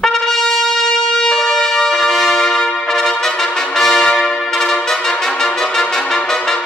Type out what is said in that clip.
(no speech)